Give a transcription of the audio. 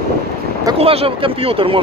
Так у вас же компьютер можно.